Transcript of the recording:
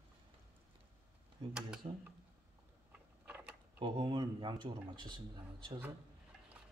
여기에서 보험을 양쪽으로 맞췄습니다. 맞춰서.